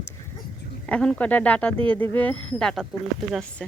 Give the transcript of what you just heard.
এখন কয়টা ডাটা দিয়ে দিবে, ডাটা তুলতে যাচ্ছে।